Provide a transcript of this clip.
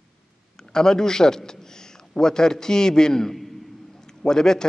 ئەمە دوو شەرت. وترتیب، ودەبێت.